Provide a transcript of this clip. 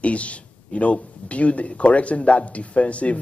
is, you know, correcting that defensive